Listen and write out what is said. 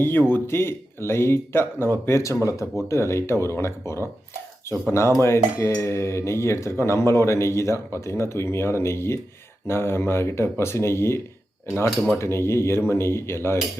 நெய் ஊற்றி லைட்டாக நம்ம பேரிச்சம்பழத்தை போட்டு லைட்டாக ஒரு வணக்க போகிறோம். ஸோ இப்போ நாம் இதுக்கு நெய் எடுத்திருக்கோம். நம்மளோட நெய் தான் பார்த்திங்கன்னா தூய்மையான நெய். நம்ம கிட்ட பசு நெய், நாட்டு மாட்டு நெய், எருமை நெய் எல்லாம் இருக்குது.